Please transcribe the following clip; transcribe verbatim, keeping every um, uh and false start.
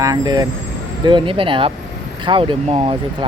างเดิน เดินนี้ไปไหนครับ เข้าเดอะมอลล์สิครับ